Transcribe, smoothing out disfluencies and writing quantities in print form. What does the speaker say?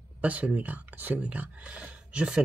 Pas celui-là, celui-là. Je fais.